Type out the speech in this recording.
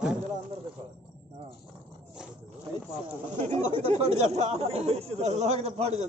अंदर देखो। हाँ। फट जाता। लोग तो फट जाता।